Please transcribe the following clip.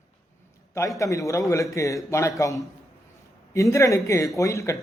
தாய் தமிழ் உறவுகளுக்கு வணக்கம். இந்திரனுக்கு கோயில்.